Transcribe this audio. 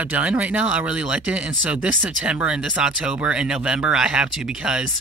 I've done right now. I really liked it. And so this September and this October and November, I have to, because